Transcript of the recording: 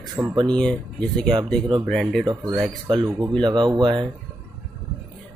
Company है, जैसे कि आप देख रहे हो branded of racks का लोगो भी लगा हुआ है।